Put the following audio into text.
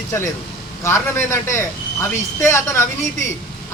ఇచ్చలేదు. కారణం ఏంటంటే అవి ఇస్తే అతను అవినీతి.